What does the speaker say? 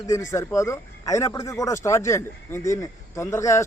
దీనికి సరిపోదు. అయినప్పటికీ కూడా స్టార్ట్ చేయండి. మేము దీన్ని తొందరగా.